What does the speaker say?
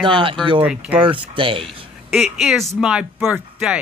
Not your birthday. It is my birthday.